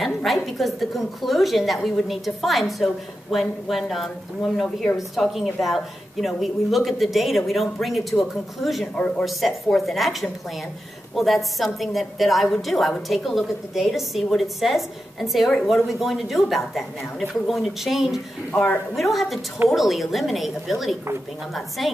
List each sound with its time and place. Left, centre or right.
0.0 s a woman's voice: centre
8.9 s speech: centre
9.2 s a woman's voice: centre
18.5 s a man's voice: left
18.9 s a woman's voice: centre